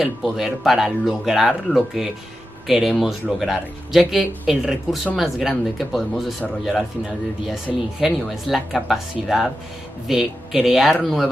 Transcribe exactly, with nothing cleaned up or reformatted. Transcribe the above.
El poder para lograr lo que queremos lograr, ya que el recurso más grande que podemos desarrollar al final del día es el ingenio, es la capacidad de crear nuevas